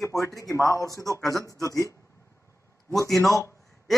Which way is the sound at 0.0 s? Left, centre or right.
Left.